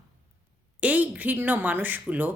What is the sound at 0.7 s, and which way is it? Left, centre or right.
A woman's voice, right.